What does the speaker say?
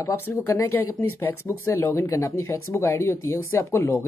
अब आप सभी को करना है क्या है कि अपनी फेसबुक से लॉगिन करना, अपनी फेसबुक आईडी होती है उससे आपको लॉगिन।